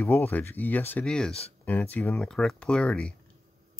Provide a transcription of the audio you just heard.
Voltage. Yes, it is. And it's even the correct polarity.